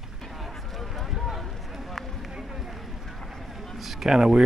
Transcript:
It's kind of weird.